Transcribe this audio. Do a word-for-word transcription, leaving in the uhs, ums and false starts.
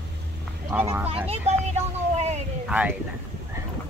We're gonna find it, but we don't know where it is. Island.